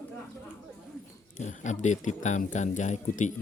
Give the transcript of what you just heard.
อัปเดตติดตามการย้ายกุฏิ